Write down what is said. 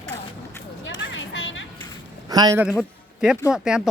อย่ามาหายใจนะ ให้แล้วนี่มันเจ็บเนาะแตน